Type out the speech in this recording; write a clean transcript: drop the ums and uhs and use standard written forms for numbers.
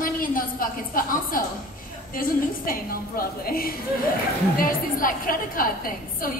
Money in those buckets, but also there's a new thing on Broadway. There's these like credit card things. So